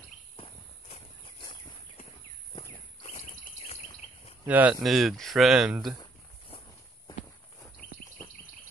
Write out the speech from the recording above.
Yeah, it needed trimmed.